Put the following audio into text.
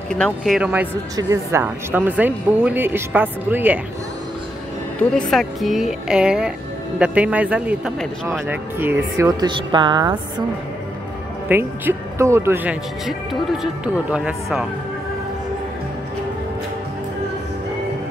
Que não queiram mais utilizar. Estamos em Bule, Espaço Bruyère. Tudo isso aqui é... Ainda tem mais ali também. Deixa eu mostrar. Olha aqui, esse outro espaço. Tem de tudo, gente. De tudo, de tudo. Olha só.